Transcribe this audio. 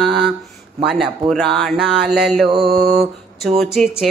మన పురాణాలలో చూచి.